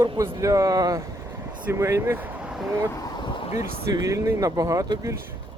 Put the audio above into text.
Корпус для сімейних, от, більш цивільний, набагато більш.